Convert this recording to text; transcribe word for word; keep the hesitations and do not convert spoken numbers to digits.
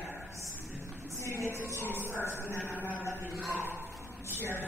So you get to choose first, and then I'm gonna let you share.